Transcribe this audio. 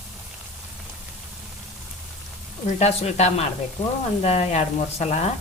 ಉಲ್ಟಾ ಸುಲ್ಟಾ ಮಾಡಬೇಕು ಒಂದು 2-3 ಸಲ.